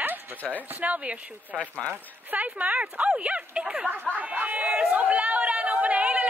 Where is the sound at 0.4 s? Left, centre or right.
Left.